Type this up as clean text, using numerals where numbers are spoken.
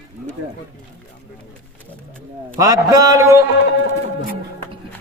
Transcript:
14.